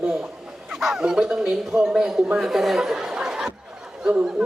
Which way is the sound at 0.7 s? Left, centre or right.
Centre.